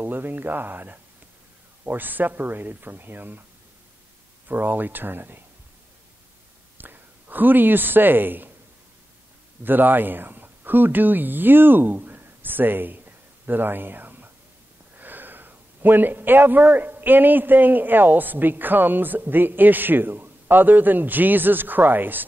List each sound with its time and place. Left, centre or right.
0.0 s a man's voice: right
4.5 s a man's voice: right
6.8 s speech: right
9.6 s a man's voice: right